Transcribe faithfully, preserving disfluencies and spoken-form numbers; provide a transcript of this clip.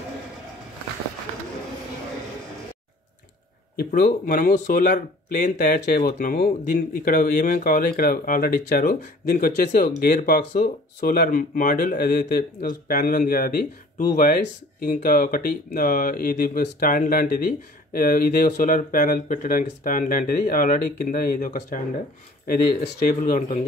ఇప్పుడు మనము solar plane తయారు చేయబోతున్నాము. దీని ఇక్కడ ఏమేమి కావాలో ఇక్కడ ఆల్రెడీ ఇచ్చారు. దీనికి వచ్చేసి gear box, solar module ఏదైతే ప్యానల్ ఉంది కదా అది, టూ వైర్స్, ఇంకా ఒకటి ఇది స్టాండ్ లాంటిది, ఇదే సోలార్ ప్యానల్ పెట్టడానికి స్టాండ్ లాంటిది. ఆల్రెడీ కింద ఇది ఒక స్టాండ్, ఇది స్టేబుల్గా ఉంటుంది.